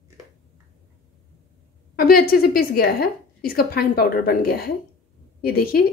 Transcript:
अभी अच्छे से पिस गया है, इसका फाइन पाउडर बन गया है। ये देखिए।